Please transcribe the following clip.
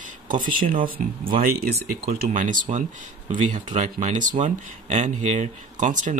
Coefficient of y is equal to minus 1, we have to write minus 1, and here constant.